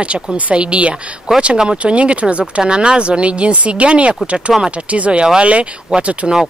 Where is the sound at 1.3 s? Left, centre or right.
Right.